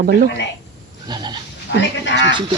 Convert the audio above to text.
Kabalo. La la la. Sinto.